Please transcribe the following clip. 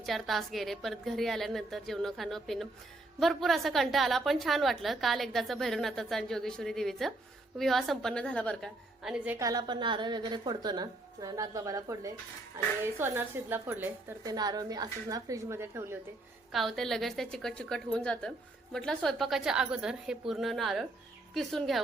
4 तास गेले. परत घरी आल्यानंतर जेवणं, खाणं, पिणं, भरपूर असा कंटाळा आला, पण छान वाटलं. काल एकदाचं भैरवनाथाचं आणि जोगेश्वरी देवीचं विवाह संपन्न झाला बरं का. आणि जे काल आपण नारळ वगैरे फोडतो ना, नाथबाबाला फोडले आणि सोनार सिद्धला फोडले, तर ते नारळ मी असंच ना फ्रीजमध्ये ठेवले होते. का होते, लगेच ते चिकट चिकट होऊन जातं. म्हटलं स्वयंपाकाच्या अगोदर हे पूर्ण नारळ किसून घ्यावं.